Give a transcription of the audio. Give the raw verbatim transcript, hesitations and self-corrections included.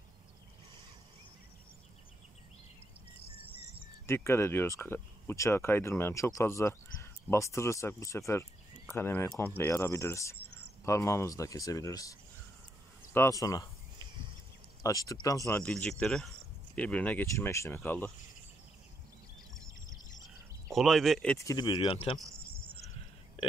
Dikkat ediyoruz, bıçağı kaydırmayalım. Çok fazla bastırırsak bu sefer kalemi komple yarabiliriz. Parmağımızı da kesebiliriz. Daha sonra açtıktan sonra dilcikleri birbirine geçirme işlemi kaldı. Kolay ve etkili bir yöntem.